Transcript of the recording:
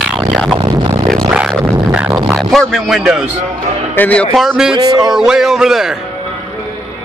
Apartment windows. And the apartments are way over there.